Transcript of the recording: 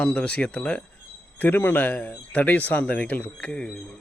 அந்த விஷயத்தில் திருமண தடை சார்ந்த நிகழ்வுக்கு.